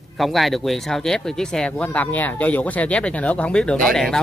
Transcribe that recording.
Không có ai được quyền sao chép cái chiếc xe của anh Tâm nha. Cho dù có sao chép đi chăng nữa cũng không biết đường nối đèn đâu.